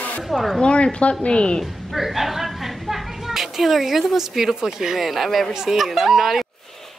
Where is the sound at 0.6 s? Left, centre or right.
Left.